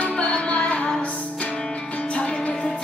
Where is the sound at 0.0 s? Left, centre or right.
Left.